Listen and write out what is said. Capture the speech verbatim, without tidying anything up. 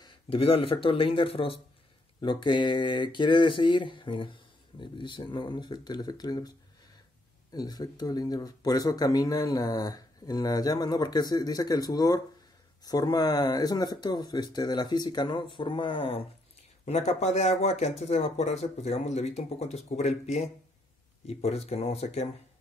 Debido al efecto Leidenfrost. Lo que quiere decir, mira, dice, no, no efecto, el efecto Leidenfrost. El efecto Leidenfrost. Por eso camina en la, en la llama, ¿no? Porque dice que el sudor forma, es un efecto este, de la física, ¿no? Forma una capa de agua que antes de evaporarse, pues digamos, levita un poco, entonces cubre el pie y por eso es que no se quema.